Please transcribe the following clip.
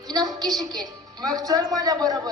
मी नक्की शिकेन. मग चल माझ्या बरोबर.